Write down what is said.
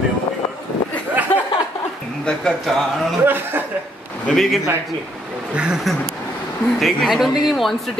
എന്തൊക്കെ കാണണം. Maybe you can pack me. Take me. I don't think he wants to.